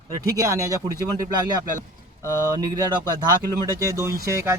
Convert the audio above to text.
तर ठीक आहे. आणि याच्या पुढची पण ट्रिप लागली आपल्याला निगडीला ड्रॉप 10 किलोमीटरचे 200 काय.